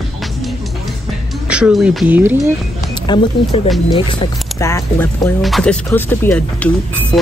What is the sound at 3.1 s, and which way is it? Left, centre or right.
Speech, centre.